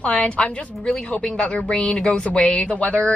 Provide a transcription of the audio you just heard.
Planned. I'm just really hoping that the rain goes away. The weather